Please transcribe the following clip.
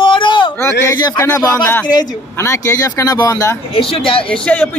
Bro KGF కన్నా బాగుందా? అన్నా కేజీఎఫ్ కన్నా బాగుందా? యశ్ చెప్పి.